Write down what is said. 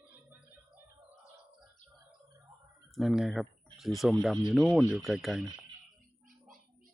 นั่นไงครับ สีส้มดำอยู่นู่นอยู่ไกลๆนะ